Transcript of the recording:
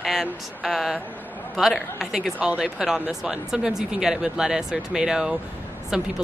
And butter, I think, is all they put on this one. Sometimes you can get it with lettuce or tomato. Some people